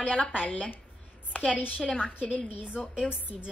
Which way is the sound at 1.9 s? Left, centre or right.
Left.